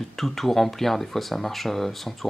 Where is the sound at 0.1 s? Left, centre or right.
Centre.